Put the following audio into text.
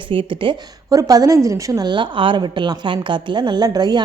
சேர்த்துட்டு ஒரு 15 நிமிஷம் நல்லா ஆற விட்டுடலாம். ஃபேன் காற்றுல நல்லா ட்ரை.